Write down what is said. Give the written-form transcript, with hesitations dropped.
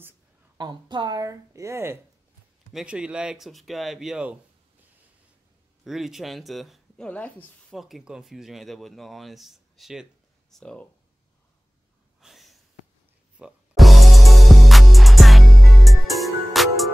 On par. Yeah. Make sure you like, subscribe, yo. Really trying to, yo, life is fucking confusing right there, but no honest shit. So, fuck.